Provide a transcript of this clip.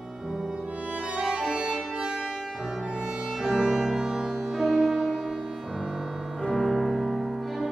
(no speech)